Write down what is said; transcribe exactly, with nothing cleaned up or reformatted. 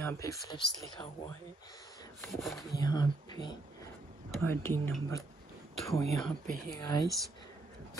यहाँ पे फिलिप्स लिखा हुआ है और यहाँ पे आईडी नंबर तो यहाँ पे है गाइस।